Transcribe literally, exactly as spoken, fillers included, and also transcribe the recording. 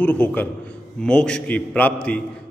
होकर मोक्ष की प्राप्ति।